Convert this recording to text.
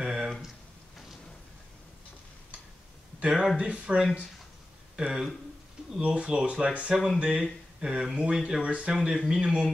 There are different low flows, like 7-day moving average, 7-day minimum.